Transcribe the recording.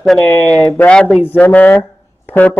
Then a Bradley Zimmer purple.